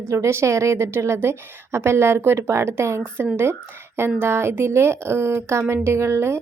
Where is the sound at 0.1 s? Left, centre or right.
Right.